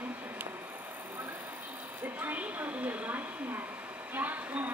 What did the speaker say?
The train will be arriving at platform.